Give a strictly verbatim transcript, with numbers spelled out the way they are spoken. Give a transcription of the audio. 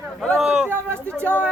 Hello.